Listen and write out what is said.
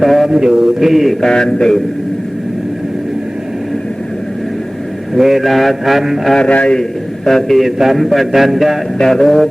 ซ้อมอยู่ที่การดื่ม เวลาทำอะไรสติสัมปชัญญะจะรู้